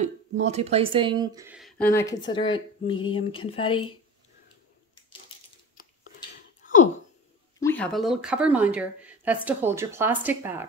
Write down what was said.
Multiplacing, and I consider it medium confetti. Oh, we have a little cover minder. That's to hold your plastic back.